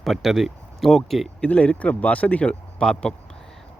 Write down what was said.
பட்டது. ஓகே, இதில் இருக்கிற வசதிகள் பார்ப்போம்.